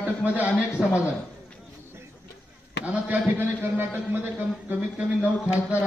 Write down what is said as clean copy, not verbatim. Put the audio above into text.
कर्नाटकमध्ये अनेक समाज आहे आणि त्या ठिकाणी कर्नाटकमध्ये कमीत कमी 9 खासदार.